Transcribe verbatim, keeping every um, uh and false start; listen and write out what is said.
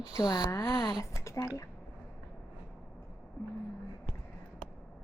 좋아, 알았어, 기다려. 음.